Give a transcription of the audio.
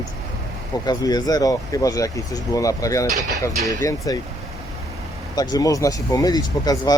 Pokazuje 0, chyba że jakieś coś było naprawiane, to pokazuje więcej. Także można się pomylić.